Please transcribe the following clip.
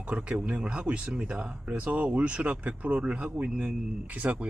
그렇게 운행을 하고 있습니다. 그래서 올수락 100%를 하고 있는 기사고요.